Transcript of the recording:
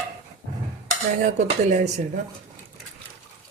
തേങ്ങാക്കൊത്ത് ലേശം ഇടാം.